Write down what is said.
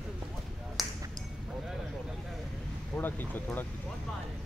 थोड़ा खींचो, थोड़ा खींचो।